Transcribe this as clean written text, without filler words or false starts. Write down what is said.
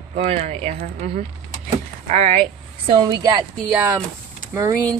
Going on it, yeah. All right. So we got the marine.